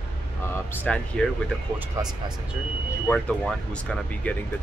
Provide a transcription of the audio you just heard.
Stand here with the coach class passenger. You are the one who's gonna be getting the